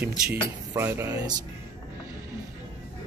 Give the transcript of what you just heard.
Kimchi fried rice.